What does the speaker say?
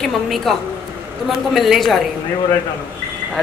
की मम्मी का, तो मैं उनको मिलने जा रही हूँ। नहीं हो रहा है चालू।